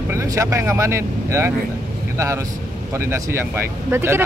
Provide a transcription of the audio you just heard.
Itu siapa yang ngamanin? Ya, kita harus koordinasi yang baik. Berarti.